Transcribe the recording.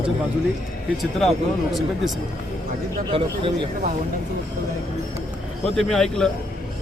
बाजूने हे चित्र आपल्याला लोकसभेत दिसेल. हो, ते मी ऐकलं.